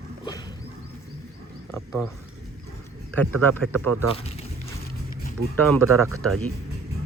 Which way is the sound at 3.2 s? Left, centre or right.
Centre.